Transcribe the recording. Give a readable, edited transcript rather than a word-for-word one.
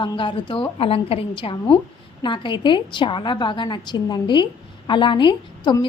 బంగారుతో అలంకరించాము. నాకైతే చాలా బాగా నచ్చిందండి. అలానే 9.